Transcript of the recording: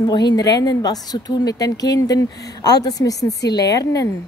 Wohin rennen, was zu tun mit den Kindern, all das müssen sie lernen.